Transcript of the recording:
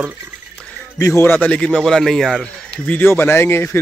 भी हो रहा था, लेकिन मैं बोला नहीं यार वीडियो बनाएंगे फिर।